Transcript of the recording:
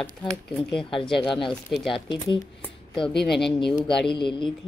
था, क्योंकि हर जगह मैं उस पर जाती थी। तो अभी मैंने न्यू गाड़ी ले ली थी।